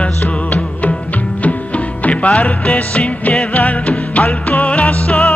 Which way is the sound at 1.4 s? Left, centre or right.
Left.